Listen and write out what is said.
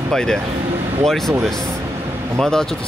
杯で終わりそうです。まだちょっと。